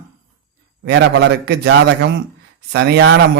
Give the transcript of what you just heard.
வேற பலருக்கு ஜாதகம் சரியான.